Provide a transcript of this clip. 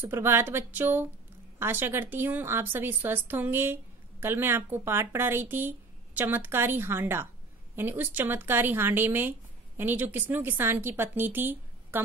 सुप्रभात बच्चों, आशा करती हूँ आप सभी स्वस्थ होंगे। कल मैं आपको पाठ पढ़ा रही थी चमत्कारी हांडा, यानी उस चमत्कारी हांडे में, यानी जो किस्नू किसान की पत्नी थी।